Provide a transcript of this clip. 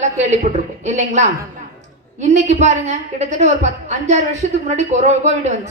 கேள்விப்பட்டிருக்கோம் இல்லைங்களா? இன்னைக்கு பாருங்க, கிட்டத்தட்ட ஒரு 5-6 வருஷத்துக்கு முன்னாடி கோவிட் வந்துச்சு.